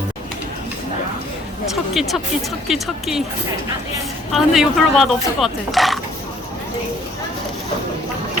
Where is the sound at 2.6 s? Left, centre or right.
Centre.